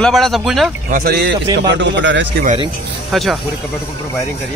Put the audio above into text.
खुला पड़ा सब कुछ ना? हाँ सर, ये इस कपड़ा को पड़ा है, इसकी वायरिंग। अच्छा, पूरे कपड़े को ऊपर वायरिंग करी।